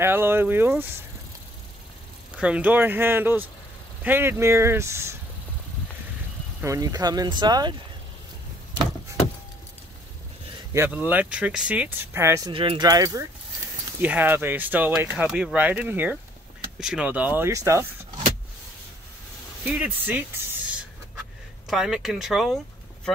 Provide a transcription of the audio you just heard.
Alloy wheels, chrome door handles, painted mirrors. And when you come inside, you have electric seats, passenger and driver. You have a stowaway cubby right in here, which can hold all your stuff. Heated seats, climate control, front.